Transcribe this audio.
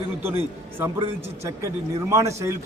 సంప్రదించి చక్కటి నిర్మాణ శైలి.